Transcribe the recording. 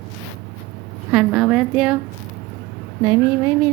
ผ่านมาแวบเดียว ไหนมีไหมมี